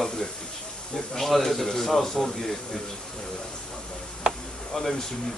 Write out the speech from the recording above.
Ettik. 70'lerde bile sağ sol diye ettik. Alevi Sünni.